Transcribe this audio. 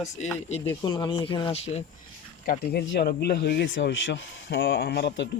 এই দেখুন, আমি এখানে আসে কাটি ফেলছি, অনেকগুলো হয়ে গেছে অবশ্য। আমার অতটুকু।